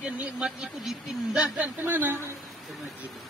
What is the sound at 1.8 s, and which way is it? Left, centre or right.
Speech, right.